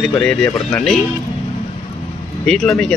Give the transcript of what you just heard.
Courier చేయబడుతుందండి. వీటిలో మీకు.